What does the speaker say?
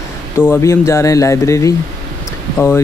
तो अभी हम जा रहे हैं लाइब्रेरी और।